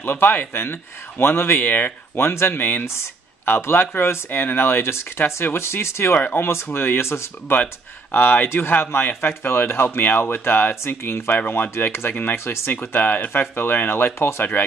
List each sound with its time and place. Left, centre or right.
0.0 s speech: left
2.1 s speech: left
4.3 s speech: left
5.6 s speech: left
7.5 s speech: left
11.3 s speech: left